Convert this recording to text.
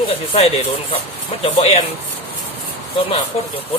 ก็สิใส่ได้โดนครับ มันจะบ่แอ่น ส่วนมากคนจะขน